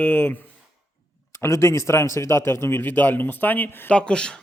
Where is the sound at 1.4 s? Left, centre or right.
Left.